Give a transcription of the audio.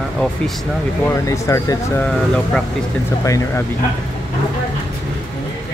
Office, no, before when I started sa law practice dyan sa Pioneer Avenue.